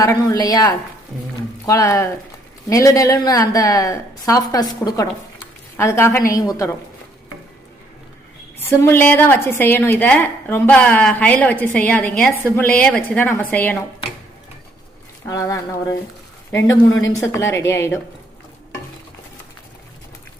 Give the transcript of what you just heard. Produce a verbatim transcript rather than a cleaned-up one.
வரணும் இல்லையா? கொ நெழு நெழுன்னு அந்த சாஃப்ட்னஸ் கொடுக்கணும். அதுக்காக நெய் ஊற்றணும். சிம்மிலே தான் வச்சு செய்யணும் இதை. ரொம்ப ஹையில் வச்சு செய்யாதீங்க. சிம்மிலேயே வச்சு தான் நம்ம செய்யணும். அவ்வளோதான், இன்னும் ஒரு ரெண்டு மூணு நிமிஷத்தில் ரெடி ஆகிடும்.